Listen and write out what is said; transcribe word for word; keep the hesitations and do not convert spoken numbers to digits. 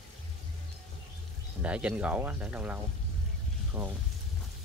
Để trên gỗ á, để lâu lâu khô.